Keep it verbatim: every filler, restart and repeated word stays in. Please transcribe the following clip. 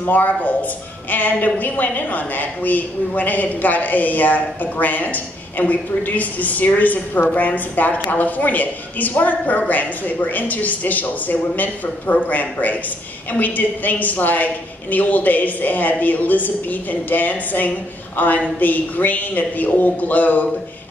Marvels. And we went in on that. We, we went ahead and got a, uh, a grant, and we produced a series of programs about California. These weren't programs, they were interstitials. They were meant for program breaks. And we did things like, in the old days, they had the Elizabethan dancing on the green of the old Globe.